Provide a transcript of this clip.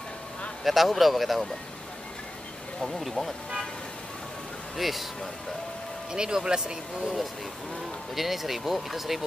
Pakai tahu berapa pakai tahu, Mbak? Tahunya gede banget. Wih, mantap. Ini 12.000. 12.000. Oh, jadi ini 1.000, itu 1.000.